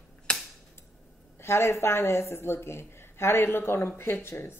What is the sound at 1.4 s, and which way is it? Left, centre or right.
Speech, left.